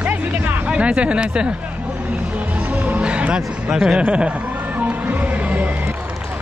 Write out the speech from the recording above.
ナイスセーフ、ナイスセーフ。ナイス、ナイス。